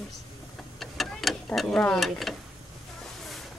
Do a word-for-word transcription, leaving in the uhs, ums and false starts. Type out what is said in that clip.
That rock.